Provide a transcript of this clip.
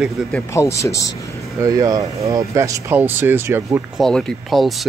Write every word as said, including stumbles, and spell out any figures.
लिख देते हैं पल्सेस या बेस्ट पल्सेस या good quality pulses.